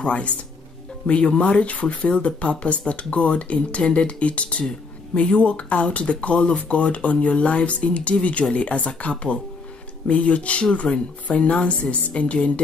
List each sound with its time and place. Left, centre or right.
0.0 s speech: left